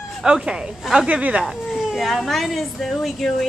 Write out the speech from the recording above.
Okay, I'll give you that. Yeah, mine is the ooey gooey.